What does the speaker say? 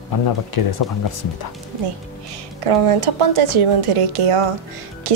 만나뵙게 돼서 반갑습니다. 네. 그러면 첫 번째 질문 드릴게요.